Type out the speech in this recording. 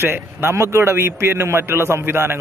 പക്ഷേ നമുക്കിവിടെ VPN മറ്റുള്ള സംവിധാനങ്ങളും.